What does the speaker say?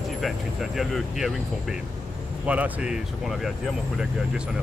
28, c'est-à-dire le hearing for bail. Voilà, c'est ce qu'on avait à dire. Mon collègue Jason.